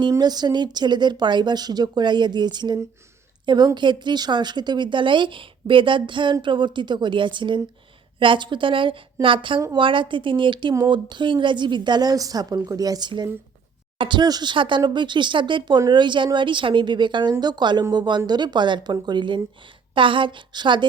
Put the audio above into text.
নিম্ন শ্রেণীর ছেলেদের পড়াইবার সুযোগ করাইয়া দিয়েছিলেন এবং ক্ষেত্রী সংস্কৃত বিদ্যালয়ে বেদাধ্যয়ন প্রবর্তিত করিয়াছিলেন। রাজপুতানার নাথাংওয়াড়াতে তিনি একটি মধ্য ইংরাজি বিদ্যালয় স্থাপন করিয়াছিলেন। 1897 খ্রিস্টাব্দের 15ই জানুয়ারি স্বামী বিবেকানন্দ কলম্বো বন্দরে পদার্পণ করিলেন। তাহার স্বদেশ।